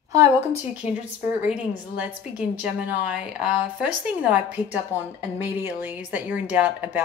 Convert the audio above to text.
Hi, welcome to Kindred Spirit Readings. Let's begin, Gemini. First thing that I picked up on immediately is that you're in doubt about